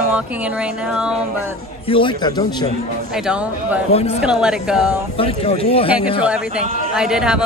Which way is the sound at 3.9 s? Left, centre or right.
Centre.